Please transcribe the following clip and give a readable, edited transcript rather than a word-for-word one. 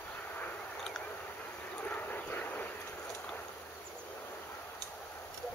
(no speech)